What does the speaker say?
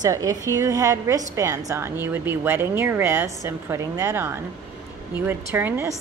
So if you had wristbands on, you would be wetting your wrists and putting that on. You would turn this